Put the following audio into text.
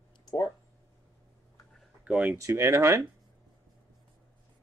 4. Going to Anaheim.